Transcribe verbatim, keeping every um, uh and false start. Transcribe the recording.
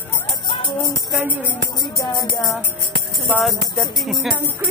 At kung kayo'y lumigaya, pagdating ng